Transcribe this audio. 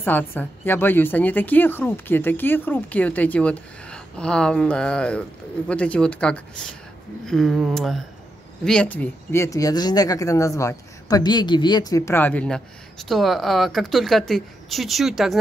Касаться. Я боюсь, они такие хрупкие вот эти вот, вот эти вот как ветви, я даже не знаю, как это назвать, побеги, ветви, правильно, что как только ты чуть-чуть так,